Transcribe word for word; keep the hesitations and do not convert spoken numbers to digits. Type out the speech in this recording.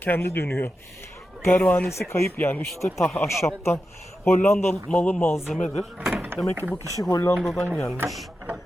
Kendi dönüyor. Pervanesi kayıp yani, üstte tah ahşaptan. Hollanda malı malzemedir. Demek ki bu kişi Hollanda'dan gelmiş.